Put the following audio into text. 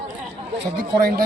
Subject 4.